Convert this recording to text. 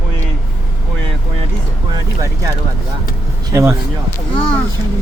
ကိုရင်တိပါတိကြတော့ကသူက ဒီမှာ။